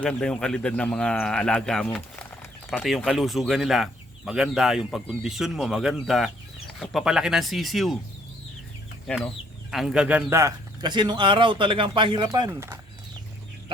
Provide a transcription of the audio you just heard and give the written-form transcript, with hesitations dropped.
Maganda yung kalidad ng mga alaga mo. Pati yung kalusugan nila, maganda. Yung pagkondisyon mo, maganda. Pagpapalaki ng sisiw. Yan o, ang gaganda. Kasi nung araw talagang pahirapan.